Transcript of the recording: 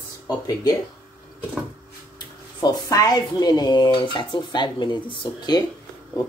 Up again for 5 minutes. I think 5 minutes is okay.